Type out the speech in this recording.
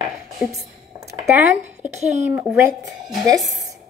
Oops. Then it came with this.